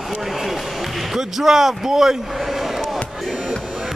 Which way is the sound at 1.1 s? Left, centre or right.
Centre.